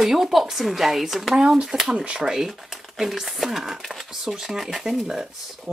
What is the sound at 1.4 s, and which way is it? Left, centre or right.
Speech, centre.